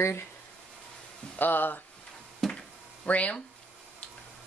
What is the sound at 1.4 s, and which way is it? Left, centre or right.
Speech, left.